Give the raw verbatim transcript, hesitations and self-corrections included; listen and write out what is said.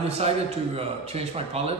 I decided to uh, change my college.